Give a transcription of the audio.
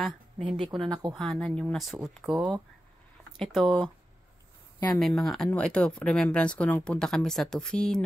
Na hindi ko na nakuhanan yung nasuot ko. Ito, yan, may mga ano, ito, remembrance ko nung punta kami sa Tofino.